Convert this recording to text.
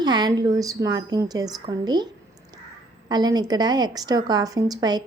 Hand loose marking చేసుకోండి. అలానే ఇక్కడ ఎక్స్ట్రా ఒక హాఫ్ ఇంచ్ పైకి.